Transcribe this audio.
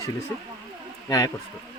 ಪರಿಶೀಲಿಸಿ ನ್ಯಾಯ ಕೊಡಿಸ್ಬೇಕು.